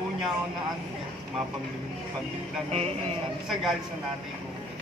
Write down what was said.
Niya ako na ano, mga pambiling damit. Isa galing sa nanay ko.